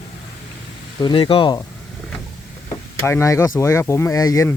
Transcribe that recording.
ตัวนี้ก็ ภายในก็สวยครับผมแอร์เย็น